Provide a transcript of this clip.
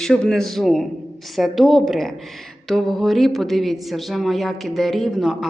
Якщо внизу все добре, то вгорі, подивіться, вже маяк іде рівно.